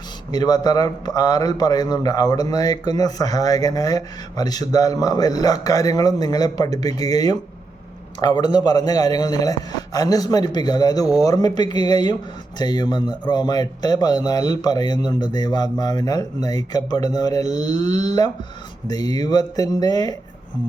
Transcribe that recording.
26:6 പറയുന്നുണ്ട്, അവിടുന്ന് അയക്കുന്ന സഹായകനായ പരിശുദ്ധാത്മാവ് എല്ലാ കാര്യങ്ങളും നിങ്ങളെ പഠിപ്പിക്കുകയും അവിടുന്ന് പറഞ്ഞ കാര്യങ്ങൾ നിങ്ങളെ അനുസ്മരിപ്പിക്കുക, അതായത് ഓർമ്മിപ്പിക്കുകയും ചെയ്യുമെന്ന് റോമ 8:14 പറയുന്നുണ്ട്. ദൈവാത്മാവിനാൽ നയിക്കപ്പെടുന്നവരെല്ലാം ദൈവത്തിന്റെ